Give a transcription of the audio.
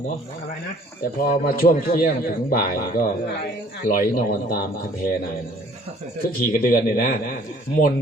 แต่พอมาช่วงเที่ยงถึงบ่ายก็หลอยนอนตามคันแทนา คือขี่กระเดือนเนี่ยนะมน